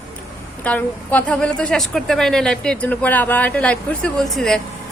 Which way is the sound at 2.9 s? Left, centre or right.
Left.